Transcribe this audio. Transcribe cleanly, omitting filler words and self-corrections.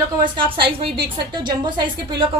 Covers का आप size वही देख सकते हो, जंबो साइज के पिलो।